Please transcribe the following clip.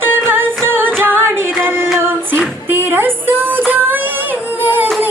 സോജാണിതല്ലോ. ചിത്തിരസോജായി.